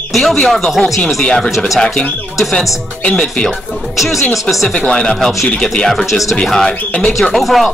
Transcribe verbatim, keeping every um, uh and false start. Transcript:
The O V R of the whole team is the average of attacking, defense, and midfield. Choosing a specific lineup helps you to get the averages to be high and make your overall